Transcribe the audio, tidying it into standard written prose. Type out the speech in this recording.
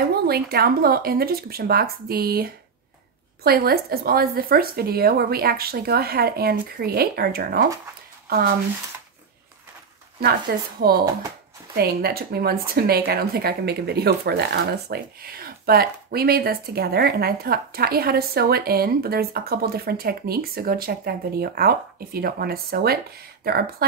I will link down below in the description box the playlist as well as the first video where we actually go ahead and create our journal. Not this whole thing that took me months to make. I don't think I can make a video for that, honestly. But we made this together and I taught you how to sew it in, but there's a couple different techniques, so go check that video out if you don't want to sew it. There are plenty.